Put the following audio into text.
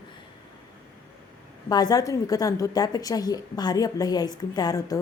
बाजारातून विकत आणतो त्यापेक्षाही भारी आपलं हे आईस्क्रीम तयार होतं.